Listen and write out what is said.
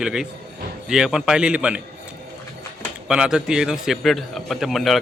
Guys, जे आपण पाहिलेली पण आहे, पण आता ती एकदम सेपरेट आपण त्या मंडळ.